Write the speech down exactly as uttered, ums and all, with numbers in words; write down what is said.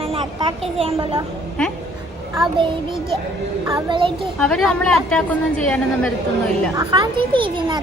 Attack ചെയ്യുമ്പോഴോ? ഏ? ആ ബേബിക്ക് അവളേക്ക്. അവർ നമ്മളെ അറ്റാക്ക് ഒന്നും ചെയ്യാനൊന്നും വരുത്തൊന്നുമില്ല. ആഹാ, ഇതിനകത്ത്.